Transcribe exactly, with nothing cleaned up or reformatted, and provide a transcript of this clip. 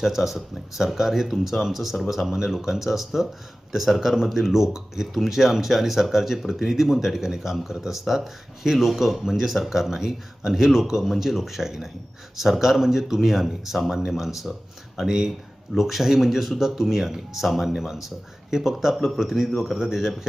पक्षाचं असत नाही. सरकार हे तुमचं, आमचं, सर्वसामान्य लोकांचं असतं. त्या सरकारमधले लोक हे तुमचे, आमचे आणि सरकारचे प्रतिनिधी म्हणून त्या ठिकाणी काम करत असतात. हे लोक म्हणजे सरकार नाही आणि हे लोक म्हणजे लोकशाही नाही. सरकार म्हणजे तुम्ही, आम्ही सामान्य माणसं आणि लोकशाही म्हणजे सुद्धा तुम्ही, आम्ही सामान्य माणसं. हे फक्त आपलं प्रतिनिधित्व करतात. याच्यापेक्षा.